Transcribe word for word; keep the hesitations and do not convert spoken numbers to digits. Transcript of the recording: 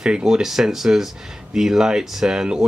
All the sensors, the lights, and all.